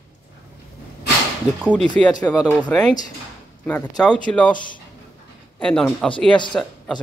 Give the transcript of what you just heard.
De koe die veert weer wat overeind. Maak het touwtje los. En dan als eerste, als